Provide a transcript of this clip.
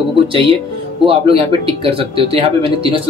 लोगों को चाहिए वो आप लोग यहाँ पे टिक कर सकते हो। तो यहाँ पे मैंने तीनों।